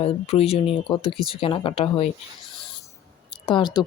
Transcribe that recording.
প্রয়োজনীয় কত কিছু কেনাকাটা হয়। তার তো।